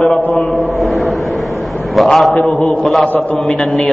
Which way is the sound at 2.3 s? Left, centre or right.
Centre.